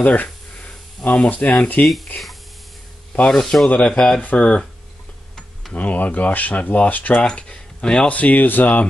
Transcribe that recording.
Another almost antique powder throw that I've had for, oh gosh, I've lost track. And I also use